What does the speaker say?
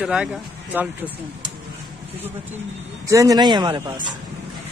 आएगा 40। चेंज नहीं है हमारे पास।